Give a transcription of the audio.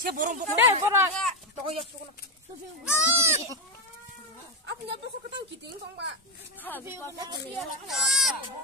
De, borok.